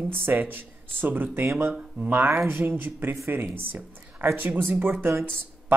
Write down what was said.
27 sobre o tema margem de preferência. Artigos importantes.